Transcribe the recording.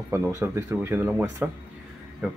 Cuando vamos a hacer distribución de la muestra,